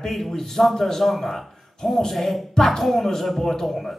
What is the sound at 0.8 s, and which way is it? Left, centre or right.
A man's voice, centre.